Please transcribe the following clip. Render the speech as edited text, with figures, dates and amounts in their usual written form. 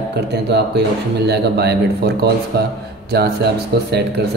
करते हैं तो आपको ये ऑप्शन मिल जाएगा Bybit for calls का, जहाँ से आप इसको सेट कर सकते।